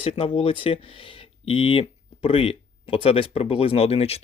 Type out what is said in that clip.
на вулиці. І при оце десь приблизно 1,4.